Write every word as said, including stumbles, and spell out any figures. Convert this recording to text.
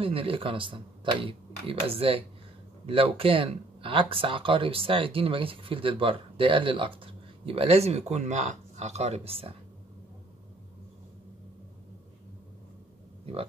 ان ال A constant. طيب يبقى إزاي؟ لو كان عكس عقارب الساعة يديني magnetic field لبره، ده يقلل أكتر، يبقى لازم يكون مع عقارب الساعة. يبقى.